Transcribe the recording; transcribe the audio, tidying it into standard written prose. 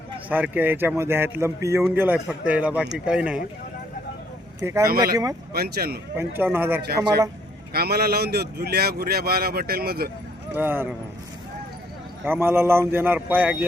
सारख्या याच्यामध्ये आहेत. लंपी येऊन गेलाय फक्त याला, बाकी काही नाही. ते काय म्हणला किंमत? 95. 55,000. कामाला? कामाला लावून देऊ, जुल्या गुऱ्या बारा बटेल मज. बरं बरं, कामाला लावून देणार पाया.